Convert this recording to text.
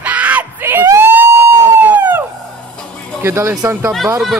Che dalle Santa Barbara.